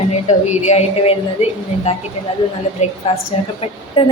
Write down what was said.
കേട്ടോ വീഡിയോ ആയിട്ട് വരുന്നത്. ഇന്ന് ഉണ്ടാക്കിയിട്ടുള്ളത് നല്ല ബ്രേക്ക്ഫാസ്റ്റിനൊക്കെ പെട്ടെന്ന്.